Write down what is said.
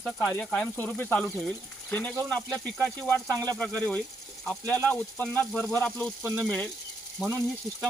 कार्य कायमस्वरूपी चालू ठेवेल, जेणेकरून आपल्या पिकाची वाढ चांगल्या प्रकारे होईल, आपल्याला उत्पन्नात भरभर आपलं उत्पन्न मिळेल. म्हणून ही सिस्टम.